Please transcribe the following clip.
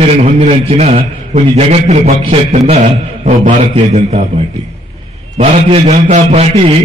ಹೊಂದಿನಂಚಿನ ಒಂದು ಜಗತ್ತಿನ ಪಕ್ಷ ತಂದ ಭಾರತೀಯ ಜನತಾ ಪಾರ್ಟಿ. ಭಾರತೀಯ ಜನತಾ ಪಾರ್ಟಿ.